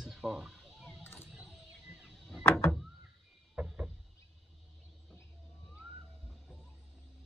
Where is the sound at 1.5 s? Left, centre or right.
Centre.